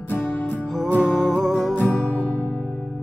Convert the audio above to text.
Oh.